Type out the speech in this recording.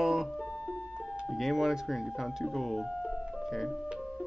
You gain 1 experience. You found 2 gold. Okay.